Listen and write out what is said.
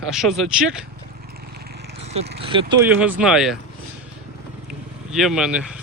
А що за чек? Хто його знає? Є в мене.